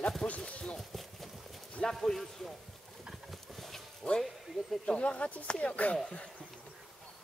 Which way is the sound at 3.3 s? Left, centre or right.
Centre.